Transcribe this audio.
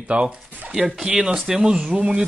E tal. E aqui nós temos o monitor.